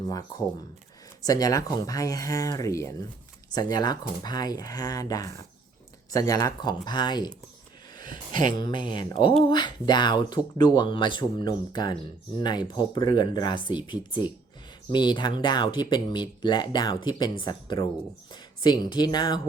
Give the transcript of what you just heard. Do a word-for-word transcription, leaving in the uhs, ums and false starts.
วาคม สัญลักษณ์ของไพ่ห้าเหรียญ สัญลักษณ์ของไพ่ห้าดาบ สัญลักษณ์ของไพ่ Hanged Man โอ้ ดาวทุกดวงมาชุมนุมกันในภพเรือนราศีพิจิก มีทั้งดาวที่เป็นมิตรและดาวที่เป็นศัตรู สิ่งที่น่า